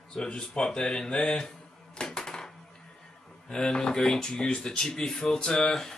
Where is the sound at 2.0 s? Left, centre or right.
Centre.